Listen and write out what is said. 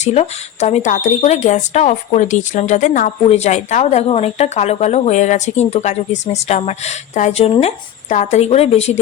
তো আমি তাড়াতাড়ি করে গ্যাসটা অফ করে দিয়েছিলাম যাতে না পুড়ে যায়। তাও দেখো অনেকটা কালো কালো হয়ে গেছে কিন্তু কাজু কিশমিশটা আমার, তাই জন্যে তাড়াতাড়ি করে বেশি।